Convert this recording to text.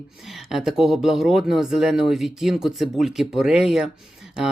Такого благородного зеленого відтінку цибульки порея.